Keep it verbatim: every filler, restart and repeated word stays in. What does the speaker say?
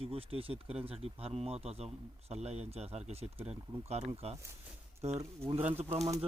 गोष्ट आहे शेतकऱ्यांसाठी फार महत्त्वाचा सल्ला आहे यांच्यासारख्या शेतकऱ्यांकडून. कारण का तर उंदरांचं प्रमाण जर.